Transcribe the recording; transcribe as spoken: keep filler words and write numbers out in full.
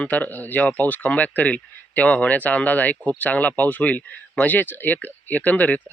नंतर जेव्हा पाऊस कमबॅक करेल तेव्हा होण्याचा अंदाज आहे. खूप चांगला पाऊस होईल. म्हणजेच एक एकंदरीत.